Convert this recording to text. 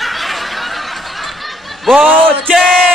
Bocil.